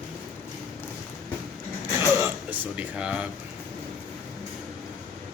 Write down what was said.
สวัสดีครับ